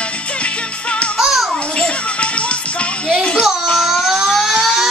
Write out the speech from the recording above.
Oh! Yeah.